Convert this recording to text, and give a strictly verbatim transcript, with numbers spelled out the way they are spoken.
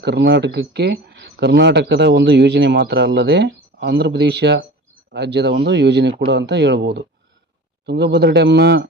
ಕರ್ನಾಟಕಕ್ಕೆ ಕರ್ನಾಟಕದ ಒಂದು ಯೋಜನೆ ಮಾತ್ರ ಅಲ್ಲದೆ ಆಂಧ್ರ ಪ್ರದೇಶ ರಾಜ್ಯದ ಒಂದು ಯೋಜನೆ ಕೂಡ ಅಂತ ಹೇಳ್ಬೋದು. ತುಂಗಭದ್ರಾ ಡ್ಯಾಮ್ನ.